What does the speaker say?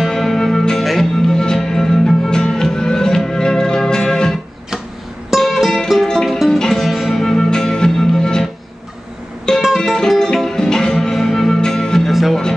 ¿Sí? Ese uno.